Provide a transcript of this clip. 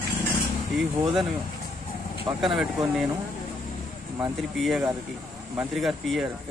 ఈ హోదాను పక్కన పెట్టుకొని నేను మంత్రి పిఏ గారికి, మంత్రి గారి పిఏ.